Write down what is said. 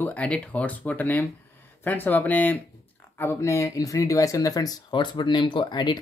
Edit hotspot name. Friends अब अपने infinite device के अंदर friends hotspot name को एडिट।